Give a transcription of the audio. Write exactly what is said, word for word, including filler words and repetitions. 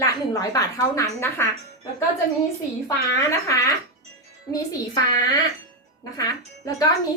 ละ หนึ่งร้อย บาทเท่านั้นนะคะ แล้วก็จะมีสีฟ้านะคะ มีสีฟ้า นะคะ แล้วก็มี